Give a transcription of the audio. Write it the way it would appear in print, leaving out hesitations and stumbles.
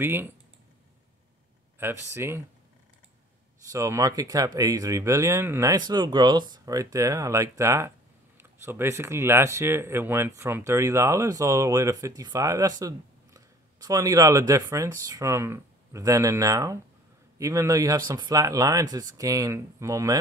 UBFC. So market cap 83 billion. Nice little growth right there. I like that. So basically last year it went from $30 all the way to $55. That's a $20 difference from then and now. Even though you have some flat lines, it's gained momentum.